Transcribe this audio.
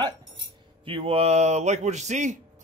If you like what you see,